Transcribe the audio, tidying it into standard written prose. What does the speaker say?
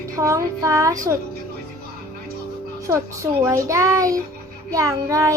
ท้องฟ้า สดสวยได้อย่างไร